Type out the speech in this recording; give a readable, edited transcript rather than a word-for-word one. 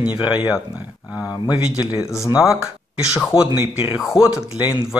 Невероятное. Мы видели знак «Пешеходный переход для инвалидов».